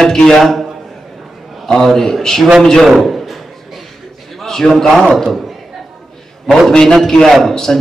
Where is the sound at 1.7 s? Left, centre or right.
Centre.